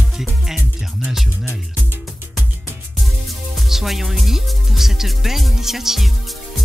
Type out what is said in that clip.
C'est international. Soyons unis pour cette belle initiative.